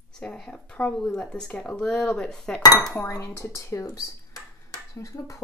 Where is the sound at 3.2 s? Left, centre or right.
Left.